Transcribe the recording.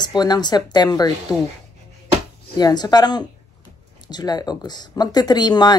Po ng September 2. Yan. So, parang July, August. Magti 3 months.